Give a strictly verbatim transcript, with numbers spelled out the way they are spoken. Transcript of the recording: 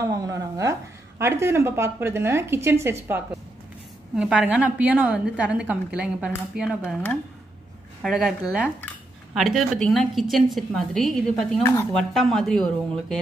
வாங்கினோம் நாங்கள். அடுத்தது நம்ம பார்க்க போகிறது என்னன்னா கிச்சன் செட்ஸ் பார்க்க. இங்கே பாருங்கள், நான் பியானோ வந்து திறந்து காமிக்கல. இங்கே பாருங்கள், பியானோ பாருங்கள், அழகாக இருக்குல்ல. அடுத்தது பார்த்திங்கன்னா கிச்சன் செட் மாதிரி. இது பார்த்திங்கன்னா உங்களுக்கு வட்டா மாதிரி வரும் உங்களுக்கு.